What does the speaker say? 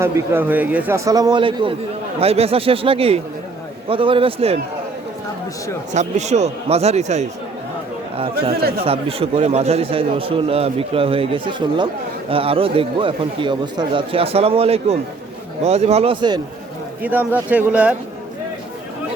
বিক্রয় হয়ে গিয়েছে। আসসালামু আলাইকুম ভাই, বেচা শেষ নাকি? কত করে বেচলেন? 2600, মাঝারি সাইজ। আচ্ছা আচ্ছা, 2600 করে মাঝারি সাইজ রসুন বিক্রয় হয়ে গেছে শুনলাম। আরও দেখবো এখন কি অবস্থা যাচ্ছে। আসসালামু আলাইকুম বাবাজি, ভালো আছেন? কি দাম যাচ্ছে এগুলার?